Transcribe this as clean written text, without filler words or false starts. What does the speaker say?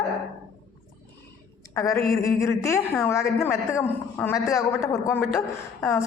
ಹಾಗಾದ್ರೆ ಈ ರೀತಿ ಉಳ್ಳಾಗಡ್ಡಿನ ಮೆತ್ತಗೆ ಮೆತ್ತಗೆ ಆಗೋ ಮಟ್ಟ ಹುರ್ಕೊಂಡ್ಬಿಟ್ಟು.